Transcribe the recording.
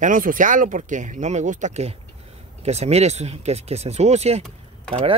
Ya no ensuciarlo porque no me gusta que se mire, que se ensucie. La verdad.